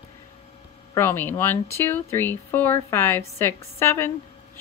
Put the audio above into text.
Bromine, 1, 2, 3, 4, 5, 6, 7.